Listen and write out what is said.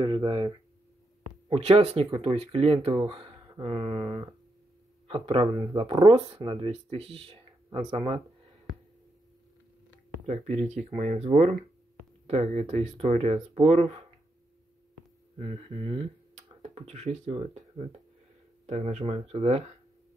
Ожидаем. Участнику, то есть клиенту, отправлен запрос на 200 тысяч Азамат. Так, перейти к моим сборам. Так, это история сборов. Угу. Это путешествие. Вот. Так, нажимаем сюда.